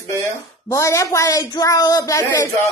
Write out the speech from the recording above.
Smell. Boy, that's why they draw up like they.